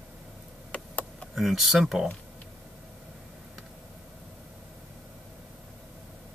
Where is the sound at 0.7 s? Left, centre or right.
Left.